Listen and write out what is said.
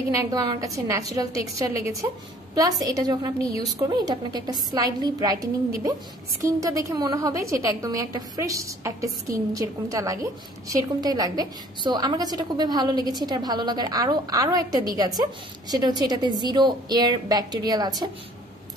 কিনা একদম আমার কাছে ন্যাচারাল টেক্সচার লেগেছে। প্লাস এটা যখন আপনি ইউজ করবেন, এটা আপনাকে একটা স্লাইটলি ব্রাইটেনিং দিবে। স্কিনটা দেখে মনে হবে যে এটা একদমই একটা ফ্রেশ একটা স্কিন যেরকমটা লাগে সেরকমটাই লাগবে। সো আমার কাছে এটা খুবই ভালো লেগেছে। এটার ভালো লাগার আরো একটা দিক আছে, সেটা হচ্ছে এটাতে zero air bacterial আছে।